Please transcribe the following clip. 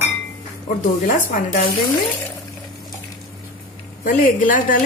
और 2 गिलास पानी डाल देंगे। पहले 1 गिलास डालें।